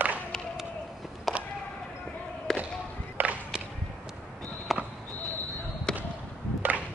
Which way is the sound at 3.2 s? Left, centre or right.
Right.